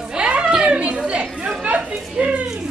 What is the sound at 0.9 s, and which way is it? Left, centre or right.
Chatter, right.